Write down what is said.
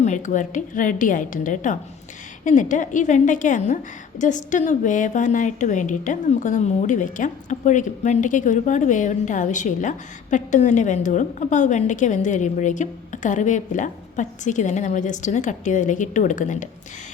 മെഴുക്ക് പുരട്ടി റെഡി ആയിട്ടുണ്ട് കേട്ടോ. എന്നിട്ട് ഈ വെണ്ടയ്ക്ക ഒന്ന് ജസ്റ്റ് ഒന്ന് വേവാനായിട്ട് വേണ്ടിയിട്ട് നമുക്കൊന്ന് മൂടി വെക്കാം. അപ്പോഴേക്കും വെണ്ടയ്ക്കയ്ക്ക് ഒരുപാട് വേവേണ്ട ആവശ്യമില്ല, പെട്ടെന്ന് തന്നെ വെന്തോളും. അപ്പോൾ ആ വെണ്ടയ്ക്ക വെന്ത് കഴിയുമ്പോഴേക്കും കറിവേപ്പില പച്ചയ്ക്ക് തന്നെ നമ്മൾ ജസ്റ്റ് ഒന്ന് കട്ട് ചെയ്തതിലേക്ക് ഇട്ട് കൊടുക്കുന്നുണ്ട്.